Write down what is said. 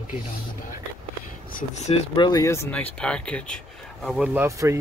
Gate on the back. So this really is a nice package. I would love for you.